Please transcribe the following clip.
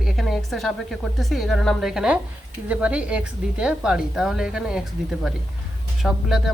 এখানে এক্স এর সাপেক্ষে করতেছি, এই কারণে আমরা এখানে কি দিতে পারি? এক্স দিতে পারি। তাহলে এখানে এক্স দিতে পারি সবগুলাতে।